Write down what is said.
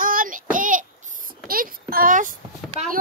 It's us.